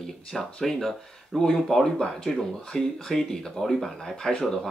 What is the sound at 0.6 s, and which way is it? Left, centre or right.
Speech, centre.